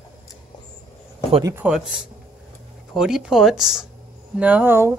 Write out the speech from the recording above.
Putty puts. Putty puts. No.